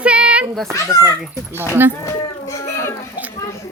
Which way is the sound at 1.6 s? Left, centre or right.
Right.